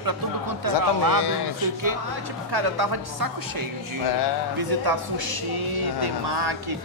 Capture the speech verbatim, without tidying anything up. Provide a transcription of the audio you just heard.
Pra tudo quanto era lado, não sei o quê. Ah, tipo, cara, eu tava de saco cheio de é. visitar sushi, é. Temaki.